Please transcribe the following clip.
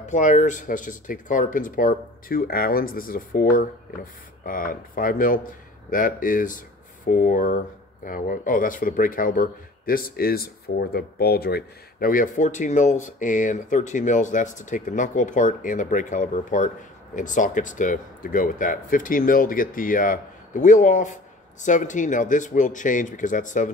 Pliers, that's just to take the cotter pins apart. Two Allens, this is a 4 and a 5 mil. That is for, that's for the brake caliper. This is for the ball joint. Now we have 14 mils and 13 mils. That's to take the knuckle apart and the brake caliper apart, and sockets to go with that. 15 mil to get the wheel off. 17, now this will change because that's 17.